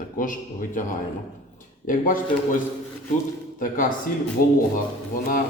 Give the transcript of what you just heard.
Також витягаємо. Як бачите, ось тут така сіль волога, вона